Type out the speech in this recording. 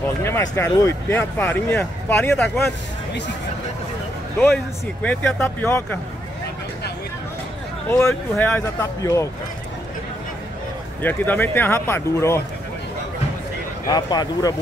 Rosinha é mais caro, 8. Tem a farinha. Farinha tá quanto? R$ 2,50 e a tapioca? R$ 8 a tapioca. E aqui também tem a rapadura, ó. Rapadura.